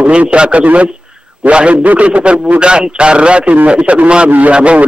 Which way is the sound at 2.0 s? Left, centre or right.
Right.